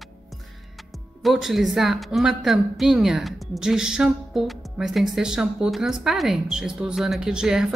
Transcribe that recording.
Vou utilizar uma tampinha de shampoo, mas tem que ser shampoo transparente. Estou usando aqui de erva.